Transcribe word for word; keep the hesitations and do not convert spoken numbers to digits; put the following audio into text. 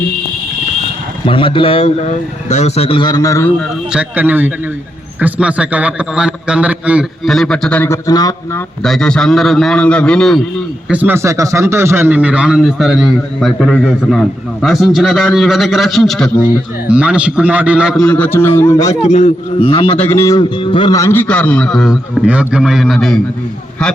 మన మధ్యలో దైవ సేవకులు గారు ఉన్నారు. చక్కని క్రిస్మస్ యొక్క వర్తమానాన్ని అందరికీ తెలియపరచడానికి వస్తున్నాం. దయచేసి అందరూ మౌనంగా విని క్రిస్మస్ యొక్క సంతోషాన్ని మీరు ఆనందిస్తారని మరి తెలియజేస్తున్నాం. నశించిన దానిని వెదకి రక్షించుటకు మనిషి కుమారుడు ఈ లోకమునకు వచ్చిన వాక్యము నమ్మదగిన పూర్ణ అంగీకారమునకు యోగ్యమై ఉన్నది.